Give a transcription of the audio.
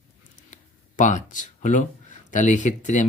5 হলো। তাহলে এক্ষেত্রে আমি